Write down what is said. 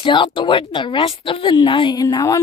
Still have to work the rest of the night, and now I'm